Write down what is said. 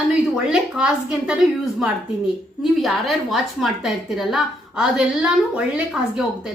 ನಾನು ಇದು ಒಳ್ಳೆ ಕಾಸ್ಗೆ ಅಂತಾನು ಯೂಸ್ ಮಾಡ್ತೀನಿ. ನೀವು ಯಾರ್ಯಾರು ವಾಚ್ ಮಾಡ್ತಾ ಇರ್ತೀರಲ್ಲ, ಅದೆಲ್ಲಾನು ಒಳ್ಳೆ ಕಾಸ್ಗೆ ಹೋಗುತ್ತೆ.